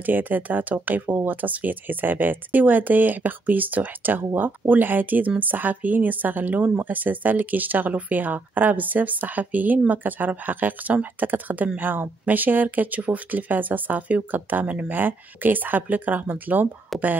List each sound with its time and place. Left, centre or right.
0.0 s a woman's voice: right
14.9 s a woman's voice: right
16.9 s speech: centre